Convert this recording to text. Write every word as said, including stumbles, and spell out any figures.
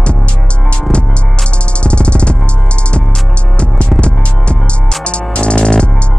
(no speech)